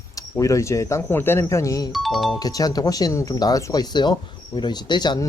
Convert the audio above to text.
오히려 이제 땅콩을 떼는 편이 개체한테 훨씬 좀 나을 수가 있어요. 오히려 이제 떼지 않는.